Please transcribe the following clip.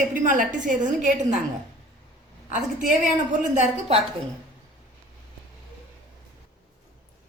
எப்படிம்மா லட்டு செய்கிறதுன்னு கேட்டிருந்தாங்க. அதுக்கு தேவையான பொருள் இந்த இருக்குது, பார்த்துக்கோங்க.